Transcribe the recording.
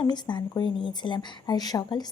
আমি স্নান করে নিয়েছিলাম। আর সকালে।